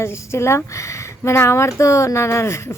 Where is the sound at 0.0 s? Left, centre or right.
Left.